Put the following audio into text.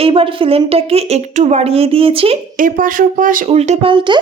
এইবার ফ্লেমটাকে একটু বাড়িয়ে দিয়েছি, এপাশ ওপাশ উল্টে পাল্টে।